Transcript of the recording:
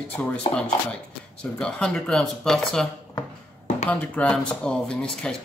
Victoria sponge cake. So we've got 100 grams of butter, 100 grams of, in this case,